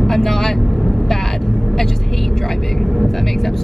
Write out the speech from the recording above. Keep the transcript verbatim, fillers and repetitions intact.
I'm not bad. I just hate driving, if that makes absolutely